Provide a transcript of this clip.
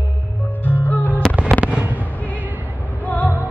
苦しい時も。